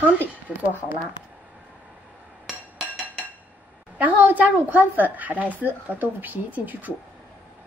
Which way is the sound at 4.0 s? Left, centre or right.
Right.